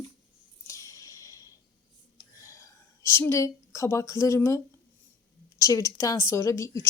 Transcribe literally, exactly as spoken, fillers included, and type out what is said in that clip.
Şimdi kabaklarımı çevirdikten sonra bir üç.